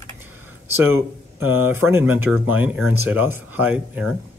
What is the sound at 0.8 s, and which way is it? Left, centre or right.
Speech, centre.